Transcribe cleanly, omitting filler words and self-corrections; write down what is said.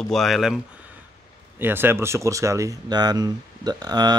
Buah helm. Ya, saya bersyukur sekali dan.